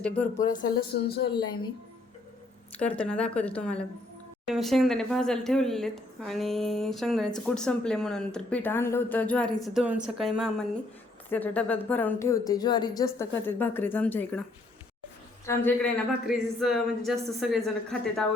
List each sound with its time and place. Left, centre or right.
0.5 s a woman's voice: left
2.7 s speech: centre
15.4 s speech: centre